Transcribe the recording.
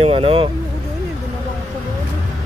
Yung ano. Ayoko doon, eh. Doon na lang ako doon.